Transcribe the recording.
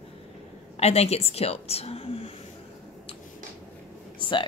I think it's cute. So.